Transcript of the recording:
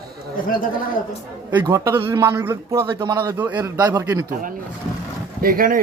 এই ঘরটাতে যদি মানুষগুলো পোড়া যাইতো, মারা যাইতো, এর ড্রাইভার কে নিত? এখানে।